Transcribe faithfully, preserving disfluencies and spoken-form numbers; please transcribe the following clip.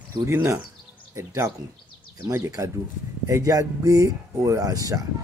Torí náà, ẹ dákun, ẹ má jẹ́ ká dúró, ẹ já gbé àṣà.